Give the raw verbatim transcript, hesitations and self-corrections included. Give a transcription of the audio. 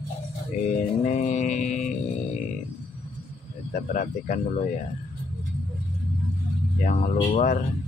Ini kita perhatikan dulu ya. Yang luar.